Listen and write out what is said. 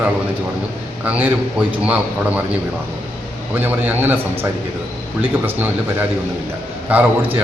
വന്നിട്ട് പറഞ്ഞു, അങ്ങേര് പോയി ചുമ്മാ അവിടെ മറിഞ്ഞ് വീണാന്ന് പറഞ്ഞു. അപ്പോൾ ഞാൻ പറഞ്ഞു, അങ്ങനെ സംസാരിക്കരുത്, പുള്ളിക്ക് പ്രശ്നമില്ല, പരാതിയൊന്നുമില്ല, കാർ ഓടിച്ച.